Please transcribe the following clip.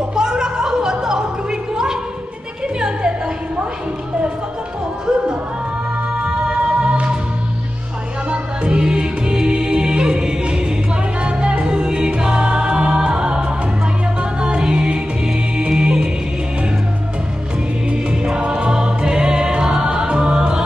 Ko Pourakahua tōku ingoa, kei te kimi au tētahi wāhi ki te whakatō kūmara. Whaia Matariki, whaia te huinga, whaia Matariki, ki Aotearoa.